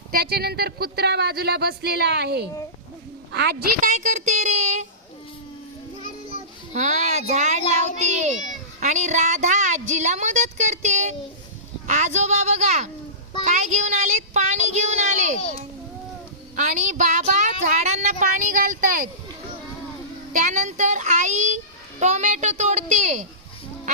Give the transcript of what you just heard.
त्याच्यानंतर कुत्रा बाजूला बसलेला आहे. आजी काय करते रे? हा, झाड लावते आणि राधा आजीला मदत करते. आजोबा बघा काय घेऊन आलेत, पाणी घेऊन आलेत आणि बाबा झाडांना पाणी घालतायत. त्यानंतर आई टोमॅटो तोडते.